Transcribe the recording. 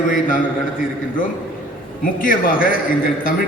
நாங்கள் நடத்தி இருக்கின்றோம். முக்கியமாக எங்கள் தமிழ்.